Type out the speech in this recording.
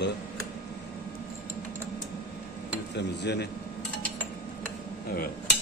Ünitemiz yeni. Evet.